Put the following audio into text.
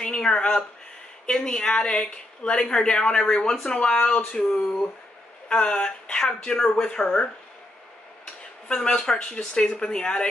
Chaining her up in the attic, letting her down every once in a while to have dinner with her. For the most part, she just stays up in the attic.